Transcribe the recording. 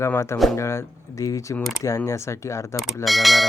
माता मंडळात देवीची मूर्ती आणण्यासाठी अर्धापूरला जाणार.